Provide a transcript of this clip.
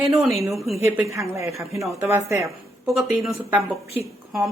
มนูนี้หนูเพิ่งเฮ็ดเป็นครั้งแรกค่ะพี่น้อง แต่ว่าแซ่บ ปกติหนูสิตำบักพริกหอม